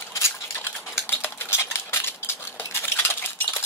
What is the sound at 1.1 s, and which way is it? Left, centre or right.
Cutlery, left.